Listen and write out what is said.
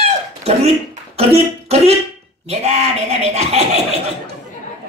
Кырдыт, кырдыт, кырдыт. Мена, мена, мена.